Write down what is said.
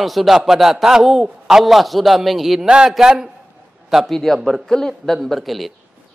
Sudah pada tahu, Allah sudah menghinakan, tapi dia berkelit dan berkelit.